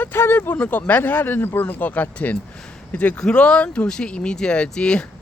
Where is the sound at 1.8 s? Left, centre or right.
Left.